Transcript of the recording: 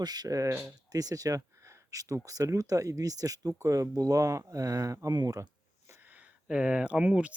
1000 штук салюта і 200 штук була амура. Амур.